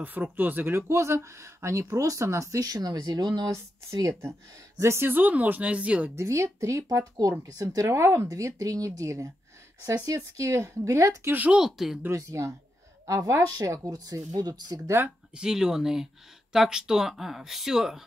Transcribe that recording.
Фруктоза и глюкоза, они просто насыщенного зеленого цвета. За сезон можно сделать 2-3 подкормки с интервалом 2-3 недели. Соседские грядки желтые, друзья, а ваши огурцы будут всегда зеленые. Так что все.